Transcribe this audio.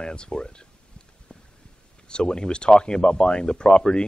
Plans for it. So when he was talking about buying the property.